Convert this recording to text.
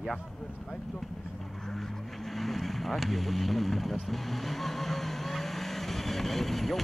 Ja. Ah, hier rutscht man ein bisschen anders. Jo.